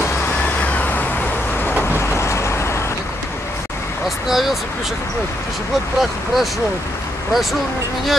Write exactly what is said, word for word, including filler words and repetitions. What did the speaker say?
Остановился пешеход, пешеход прошел. Прошел мимо меня.